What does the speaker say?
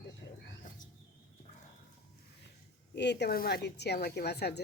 এই তো আমার মা দিচ্ছে আমাকে বাসার জন্য।